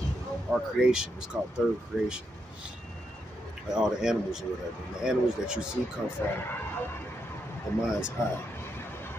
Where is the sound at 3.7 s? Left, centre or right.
Centre.